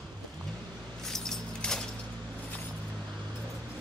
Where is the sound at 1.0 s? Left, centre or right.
Centre.